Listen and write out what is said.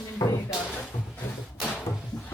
Büyük artık.